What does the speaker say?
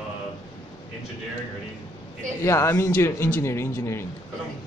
Engineering or any? Yeah, I'm engineering.